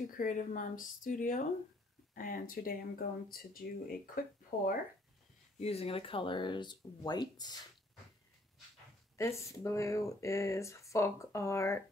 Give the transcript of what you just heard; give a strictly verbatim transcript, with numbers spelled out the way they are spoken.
Creative Mom Studio, and today I'm going to do a quick pour using the colors white. This blue is FolkArt.